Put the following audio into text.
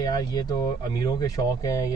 यार ये तो अमीरों के शौक़ हैं।